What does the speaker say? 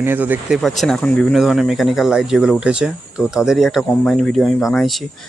তো দেখতেই পাচ্ছেন এখন বিভিন্ন ধরনের মেকানিক্যাল লাইট যেগুলো উঠেছে, তো তাদেরই একটা কম্বাইন ভিডিও আমি বানাইছি।